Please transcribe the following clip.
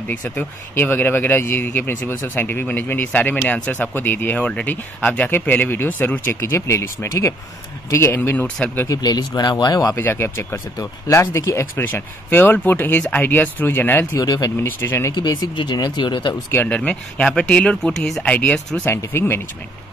देख सकते हो, ये वगैरह वगैरह। ये देखिए principles of scientific management, ये सारे मैंने आंसर्स आपको दे दिए हैं ऑलरेडी। आप जाके पहले वीडियो जरूर चेक कीजिए प्लेलिस्ट में, ठीक है। ठीक है, NB notes help करके प्लेलिस्ट बना हुआ है, वहाँ पे जाके आप चेक कर सकते हो। लास्ट देखिए expression, Fayol put his ideas through general theory of administration है कि बेसिक जो जनरल थ्योरी होता है उसके अंडर में यहाँ पे Taylor put his ideas through scientific management।